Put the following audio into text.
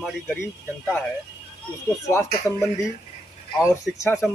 हमारी गरीब जनता है उसको स्वास्थ्य संबंधी और शिक्षा संबंधी।